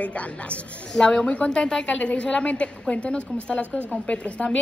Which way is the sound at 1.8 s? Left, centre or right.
Left.